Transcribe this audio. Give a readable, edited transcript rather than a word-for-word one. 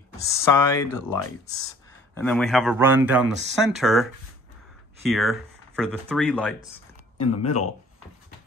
side lights. And then we have a run down the center here for the three lights in the middle.